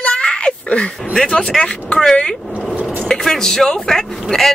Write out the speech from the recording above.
Life! Dit was echt crazy. Ik vind het zo vet. En